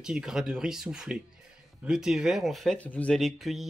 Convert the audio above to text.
Petits grains de riz soufflés. Le thé vert, en fait, vous allez cueillir.